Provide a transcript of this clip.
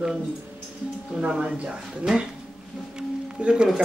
Non ha mangiato, né? Questo è quello che